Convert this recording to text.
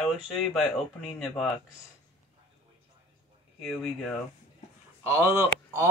I will show you by opening the box. Here we go. All